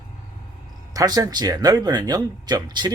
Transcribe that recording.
8cm에 넓이는 0.72.